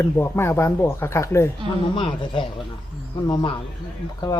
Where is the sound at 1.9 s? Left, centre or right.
Left.